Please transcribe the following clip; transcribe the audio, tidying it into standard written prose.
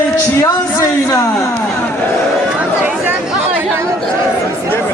Ya Zeynep.